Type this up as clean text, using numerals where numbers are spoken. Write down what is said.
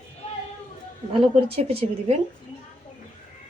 ভালো করে চেপে চেপে দিবেন।